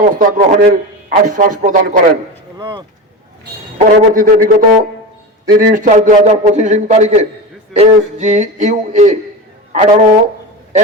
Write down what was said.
ব্যবস্থা গ্রহণের আশ্বাস প্রদান করেন। পরবর্তীতে বিগত 30/4/2025 তারিখে SGUA 18।